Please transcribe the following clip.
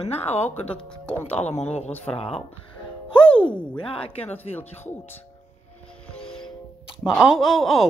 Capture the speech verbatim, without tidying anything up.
Nou ook, dat komt allemaal nog, dat verhaal. Hoe, ja, ik ken dat wereldje goed. Maar oh, oh, oh.